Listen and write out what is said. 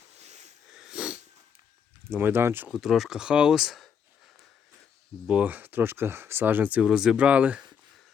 На майданчику трошки хаос, бо трошки саджанців розібрали.